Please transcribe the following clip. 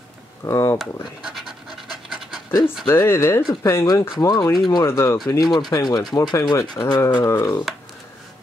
Oh boy. Hey, there's a penguin. Come on, we need more of those. We need more penguins. More penguins. Oh.